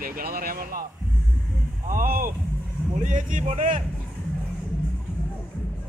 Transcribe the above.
അറിയാൻ പാടില്ല. ഓ പൊളി ചേച്ചി പൊളി.